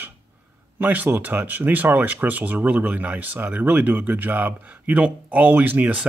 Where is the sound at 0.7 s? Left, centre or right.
Right.